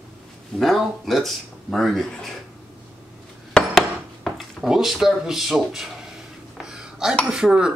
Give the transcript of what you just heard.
Now let's marinate it. We'll start with salt. I prefer